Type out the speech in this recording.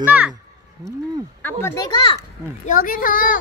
아빠, 내가 여기서.